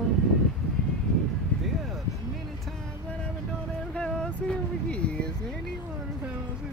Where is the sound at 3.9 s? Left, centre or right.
Centre.